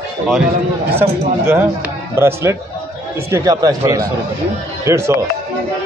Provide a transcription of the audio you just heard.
और ये सब जो है ब्रेसलेट, इसके क्या प्राइस पड़ रहा है? 150।